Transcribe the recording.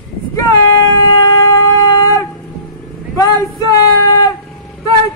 Sky! By side!